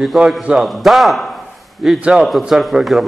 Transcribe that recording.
И той каза, да! И цялата църква гръмна.